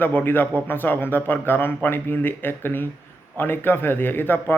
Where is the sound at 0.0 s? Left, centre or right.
Left.